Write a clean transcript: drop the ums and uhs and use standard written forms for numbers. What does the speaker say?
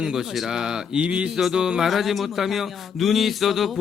것이라. 입이 있어도 말하지 못하며 눈이 있어도.